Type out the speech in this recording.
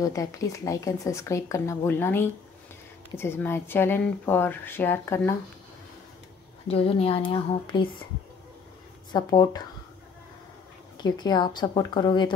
होता है। Please like and subscribe करना भूलना नहीं। This is my channel for share करना। जो जो नया नया हो प्लीज़ सपोर्ट, क्योंकि आप सपोर्ट करोगे तो।